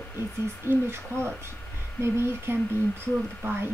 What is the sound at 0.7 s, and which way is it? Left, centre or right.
Speech, right.